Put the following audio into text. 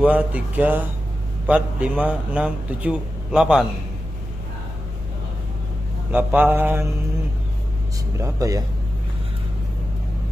2, 3, 4, 5, 6, 7, 8. 8 berapa ya?